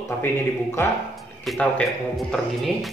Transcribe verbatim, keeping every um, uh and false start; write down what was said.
Tapi ini dibuka, kita kayak mau puter gini.